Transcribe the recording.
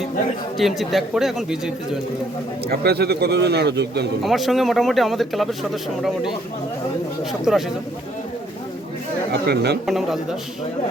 TMC ত্যাগ করে এখন বিজেপিতে জয়েন করলাম। আপনার সাথে কতজন আরো যোগদান করলেন? আমার সঙ্গে মোটামুটি আমাদের ক্লাবের সদস্য মোটামুটি 70-80 জন। আপনার নাম? আমার নাম রাজু দাস।